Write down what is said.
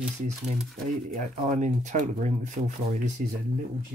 This is I'm in total agreement with Phil Flory. This is a little